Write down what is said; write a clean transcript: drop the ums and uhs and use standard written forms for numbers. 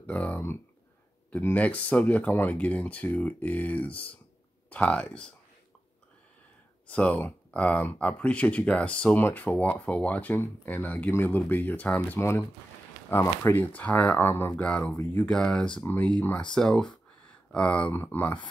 The next subject I want to get into is tithes. So I appreciate you guys so much for watching and give me a little bit of your time this morning. I pray the entire armor of God over you guys, me, myself, my